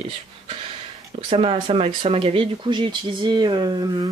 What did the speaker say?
Donc ça m'a gavé. Du coup j'ai utilisé